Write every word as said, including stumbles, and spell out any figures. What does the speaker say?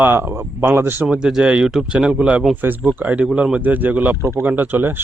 বাংলাদেশের মধ্যে যে ইউটিউব চ্যানেলগুলো এবং ফেসবুক আইডিগুলোর মধ্যে যেগুলো প্রোপাগান্ডা চলে।